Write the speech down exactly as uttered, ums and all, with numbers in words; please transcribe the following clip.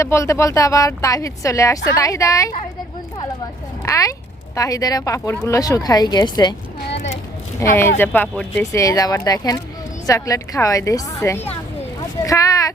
বলতে বলতে আবার তাহিদ চলে আসছে। তাহিদ আয় আয়। তাহিদের পাপড়গুলো শুকাই গেছে। এই যে পাপড় দিছে, এই যে আবার দেখেন চকলেট খাওয়াই দিচ্ছে। খা।